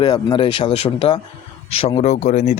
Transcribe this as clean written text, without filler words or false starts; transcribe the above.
আপনারা এই সাজেশনটা সংগ্রহ করে নিতে।